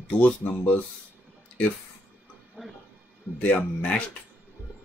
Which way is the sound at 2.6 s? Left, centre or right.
Centre.